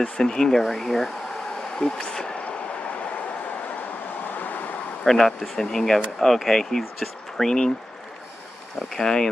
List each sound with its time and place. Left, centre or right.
0.0 s speech: centre
4.3 s vehicle: left
5.0 s speech: centre
8.9 s speech: centre